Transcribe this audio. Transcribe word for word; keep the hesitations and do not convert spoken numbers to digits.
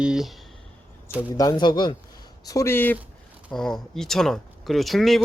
이 저기 난석은 소립 어, 이천 원, 그리고 중립.